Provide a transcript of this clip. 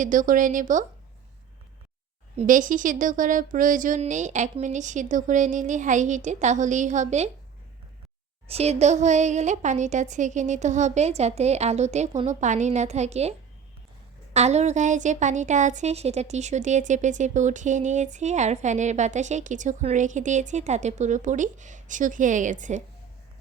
সিদ্ধ করে নেব। বেশি সিদ্ধ করার প্রয়োজন নেই, 1 মিনিট সিদ্ধ করে নিলে হাই হিটে তাহলেই হবে। সিদ্ধ হয়ে গেলে পানিটা ছেঁকে নিতে হবে যাতে আলুতে কোনো পানি না থাকে। আলুর গায়ে যে পানিটা আছে সেটা টিস্যু দিয়ে চেপে চেপে উঠিয়ে নিয়েছি আর ফ্যানের বাতাসে কিছুক্ষণ রেখে দিয়েছি, তাতে পুরোপুরি শুকিয়ে গেছে।